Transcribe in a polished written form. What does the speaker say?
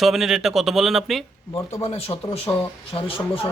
সয়াবিনের রেটটা কত বলেন আপনি? বর্তমানে 1700, 1650।